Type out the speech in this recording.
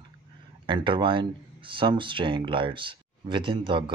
Intertwine some string lights within the.